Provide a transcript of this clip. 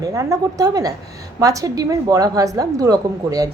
রান্না করতে হবে না। মাছের ডিমের বড়া ভাজলাম দুরকম করে আর।